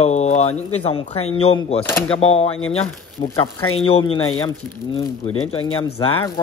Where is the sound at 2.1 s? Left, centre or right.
Left.